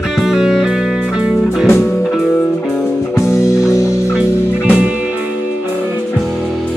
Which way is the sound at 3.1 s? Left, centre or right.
Left.